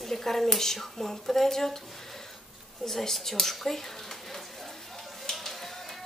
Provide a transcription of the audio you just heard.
Для кормящих мам подойдет. С застежкой.